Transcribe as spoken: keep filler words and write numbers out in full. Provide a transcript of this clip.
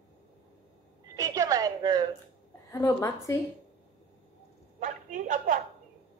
Speak your mind, girl. Hello, Maxi. Maxi or Patsy?